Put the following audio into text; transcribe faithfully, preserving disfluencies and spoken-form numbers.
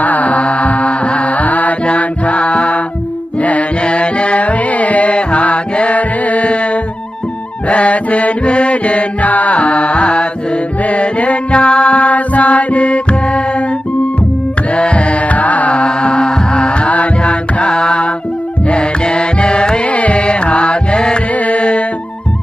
አዳንካ ለነነዌ ሀገር በትንብልና ትንብልና ጻድቅ ዘአዳንካ ለነነዌ ሀገር።